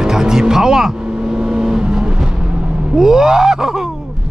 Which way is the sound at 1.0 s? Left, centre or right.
Right.